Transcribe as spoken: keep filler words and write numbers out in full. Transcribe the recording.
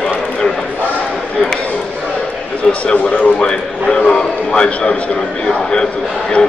Everybody in the team. So as I said, whatever my whatever my job is going to be, if I have to get in.